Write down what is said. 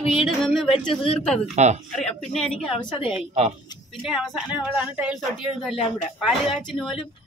വീട് നിന്ന് വെച്ച് തീർത്തത് അറിയാം. പിന്നെ എനിക്ക് അവശതയായി. പിന്നെ അവസാനം അവളാണ് ടൈൽസ് ഒട്ടിയോ ഇതെല്ലാം കൂടെ പാല് കാച്ചിന് പോലും.